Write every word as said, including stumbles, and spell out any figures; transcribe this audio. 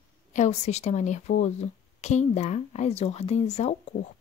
É o sistema nervoso quem dá as ordens ao corpo.